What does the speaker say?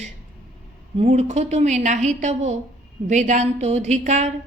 মূর্খ তুমি নাহি তব বেদান্ত অধিকার।